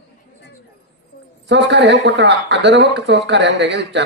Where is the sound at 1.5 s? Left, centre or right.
Right.